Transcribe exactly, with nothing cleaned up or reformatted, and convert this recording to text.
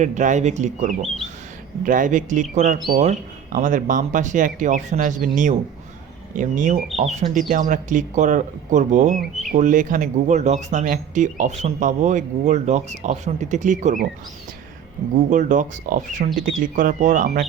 ড্রাইভে ক্লিক করব। ড্রাইভে ক্লিক করার পর আমাদের বাম পাশে একটি অপশন আসবে নিউ। এই নিউ অপশনটিতে আমরা ক্লিক করার করব। করলে এখানে গুগল ডক্স নামে একটি অপশন পাবো। এই গুগল ডক্স অপশনটিতে ক্লিক করব। গুগল ডক্স অপশনটিতে ক্লিক করার পর আমরা।